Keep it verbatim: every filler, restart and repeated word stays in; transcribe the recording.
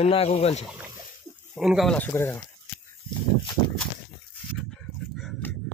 नाग उगल छै उनका वाला शुक्र।